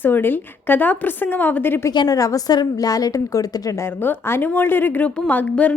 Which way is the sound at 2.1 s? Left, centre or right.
Left.